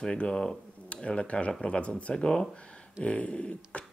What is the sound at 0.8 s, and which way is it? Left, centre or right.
Speech, left.